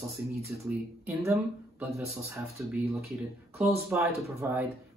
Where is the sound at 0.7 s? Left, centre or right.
Centre.